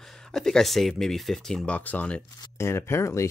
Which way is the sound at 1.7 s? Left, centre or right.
Left.